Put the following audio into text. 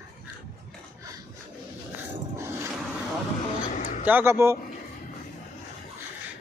Ciao, capo.